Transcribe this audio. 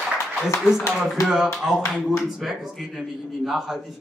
Es ist aber für auch einen guten Zweck. Es geht nämlich in die Nachhaltigkeit.